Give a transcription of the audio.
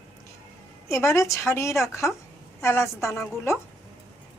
এবারে ছাড়িয়ে রাখা এলাচ দানাগুলো।